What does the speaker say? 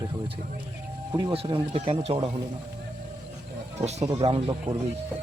হয়েছে, 20 বছরের মধ্যে কেন চওড়া হলো না? প্রশ্ন তো গ্রামের লোক করবেই।